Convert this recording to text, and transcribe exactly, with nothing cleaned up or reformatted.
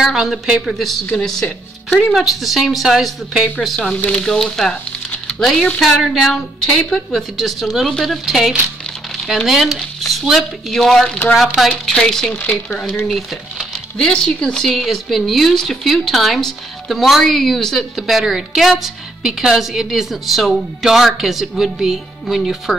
On the paper this is gonna sit. It's pretty much the same size of the paper, so I'm gonna go with that. Lay your pattern down, tape it with just a little bit of tape, and then slip your graphite tracing paper underneath it. This, you can see, has been used a few times. The more you use it, the better it gets, because it isn't so dark as it would be when you first.